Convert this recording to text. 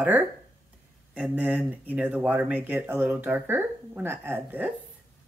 And then, you know, the water may get a little darker when I add this.